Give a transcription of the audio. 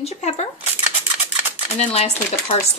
Ginger pepper. And then lastly, the parsley.